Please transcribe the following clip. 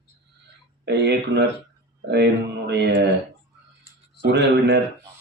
இயக்குனர், என்னுடைய உறவினர்.